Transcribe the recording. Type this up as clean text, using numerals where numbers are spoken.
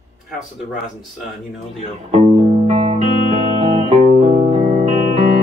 House of the Rising Sun, you know, the old.